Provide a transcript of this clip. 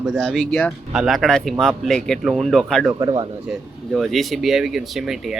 બધા આવી ગયા. આ લાકડાથી માપ લઈ કેટલો ઊંડો ખાડો કરવાનો છે. જો જેસીબી આવી ગયું ને સિમેન્ટ.